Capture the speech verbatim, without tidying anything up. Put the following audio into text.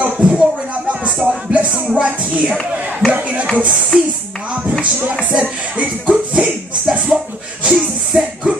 Pouring of apostolic blessing right here. We are in a good season. I preached it. I said, it's good things. That's what Jesus said. Good.